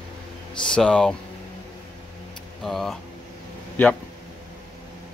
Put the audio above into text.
So, yep.